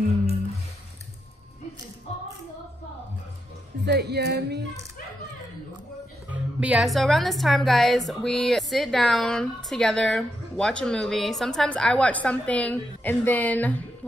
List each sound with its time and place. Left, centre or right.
3.8 s speech: right
6.3 s speech: centre